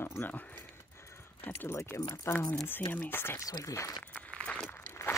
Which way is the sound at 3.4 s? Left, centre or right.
Left.